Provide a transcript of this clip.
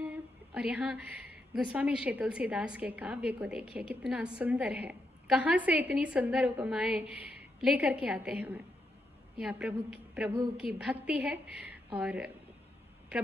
और यहाँ गोस्वामी श्री तुलसीदास के काव्य को देखिए कितना सुंदर है। कहाँ से इतनी सुंदर उपमाएं लेकर के आते हैं। यह प्रभु की भक्ति है और।